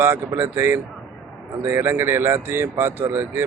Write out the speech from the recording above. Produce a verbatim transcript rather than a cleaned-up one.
கிபிலத்தைன் அந்த இடங்கள் எல்லாத்தையும் பார்த்து வர்றதுக்கு.